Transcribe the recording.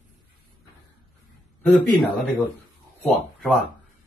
它就避免了这个晃，是吧？